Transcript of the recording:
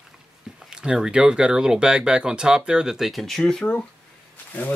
There we go. We've got our little bag back on top there that they can chew through. And